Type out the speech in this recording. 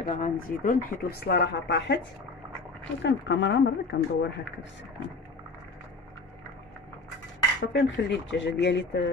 دابا غنزيدو حيت البصله راها طاحت، وكنبقى مرة مرة كندور هكا في السخان. صافي نخلي الدجاجة ديالي.